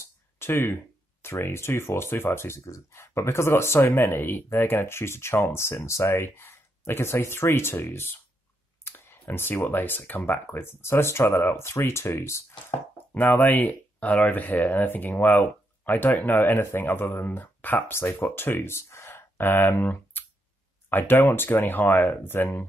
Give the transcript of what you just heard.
2 threes, 2 fours, 2 fives, 2 sixes. But because I've got so many, they're going to choose to chance it and say, they could say 3 twos and see what they come back with. So let's try that out. 3 twos. Now they are over here and they're thinking, well, I don't know anything other than perhaps they've got twos. I don't want to go any higher than